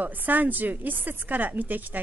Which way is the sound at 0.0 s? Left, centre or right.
Right.